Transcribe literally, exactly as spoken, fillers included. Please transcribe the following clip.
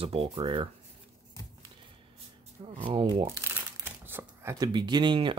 A bulk rare. Oh, so at the beginning.